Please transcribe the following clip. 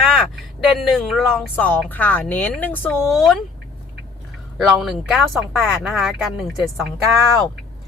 5 เด่น 1 รอง 2 ค่ะ เน้น 10 รอง 1928 นะคะ กัน 1729